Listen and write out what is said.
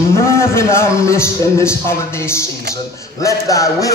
Move in our midst in this holiday season. Let thy will.